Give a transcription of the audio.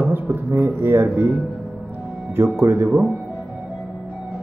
সহজ, প্রথমে এ আর বি যোগ করে দেব।